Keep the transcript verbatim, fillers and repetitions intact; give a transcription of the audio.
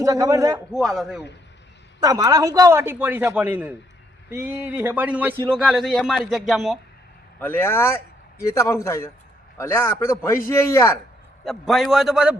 છે ખબર છે? હું હાલે છે એવું? તમારા શું કહો વાટી પડી છે પણ એને ઈ હેબાડીને હોય શીલો ગાલ્યો છે એ મારી જગ્યામાં. અલ્યા, એ તમારું શું થાય છે? અલ્યા, આપણે તો ભાઈ છીએ યાર. એ ભાઈ હોય તો પાછો.